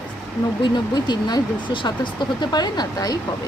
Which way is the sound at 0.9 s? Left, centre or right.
Left.